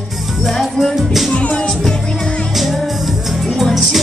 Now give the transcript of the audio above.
Life would be much better once you.